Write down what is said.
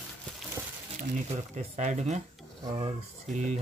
पन्नी को रखते हैं साइड में और सील।